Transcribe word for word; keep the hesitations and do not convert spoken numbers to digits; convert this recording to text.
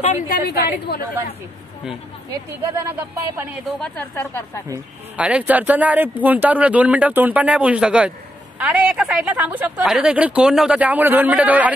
मी गाडीत बोलत दोघांची. हे तिघ जण गप्पा आहे, पण हे दोघं चरचर करतात. अरे चर्चा ना, अरे कोणता रूल? दोन मिनिटं तोंड पण नाही पोचू शकत. अरे, एका साईडला थांबू शकतो. अरे, तर इकडे कोण नव्हता, त्यामुळे दोन मिनिटं. अरे.